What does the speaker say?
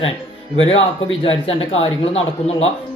ഇവർ ഒക്കെ വിചാരിച്ച് എന്റെ കാര്യങ്ങൾ നടക്കുന്നുള്ള.